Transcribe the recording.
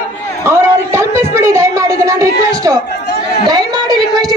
ಅವ್ರವ್ರಿಗೆ ತಲುಪಿಸ್ಬಿಡಿ ದಯಮಾಡಿ. ಇದು ನನ್ನ ರಿಕ್ವೆಸ್ಟ್, ದಯಮಾಡಿ ರಿಕ್ವೆಸ್ಟ್.